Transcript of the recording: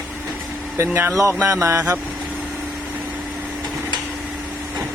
เป็นงานลอกหน้านาครับ